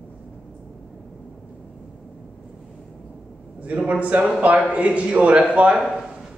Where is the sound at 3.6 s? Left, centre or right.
Right.